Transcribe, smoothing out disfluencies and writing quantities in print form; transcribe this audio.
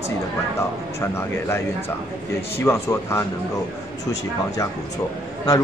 自己的管道传达给赖院长，也希望说他能够出席皇家古厝。那。